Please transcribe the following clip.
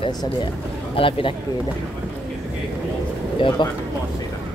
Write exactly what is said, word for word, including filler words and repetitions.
Niin älä pidä kiinni. Joko?